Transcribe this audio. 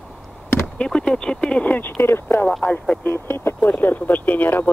Якутия 474 вправо, Альфа 10, после освобождения работы.